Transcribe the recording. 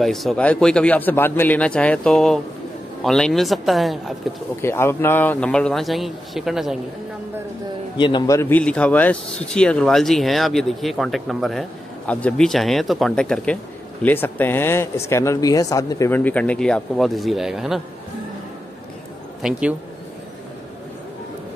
2200 का है। कोई कभी आपसे बाद में लेना चाहे तो ऑनलाइन मिल सकता है आपके थ्रू। ओके, आप अपना नंबर बताना चाहेंगे, शेयर करना चाहेंगे? नंबर उधर ये नंबर भी लिखा हुआ है, सुचि अग्रवाल जी हैं। आप ये देखिए कॉन्टैक्ट नंबर है, आप जब भी चाहें तो कांटेक्ट करके ले सकते हैं। स्कैनर भी है साथ में, पेमेंट भी करने के लिए आपको बहुत ईजी रहेगा, है ना। Thank you.